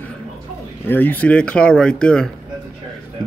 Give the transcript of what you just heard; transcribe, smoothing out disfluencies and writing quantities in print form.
Yeah, you see that claw right there.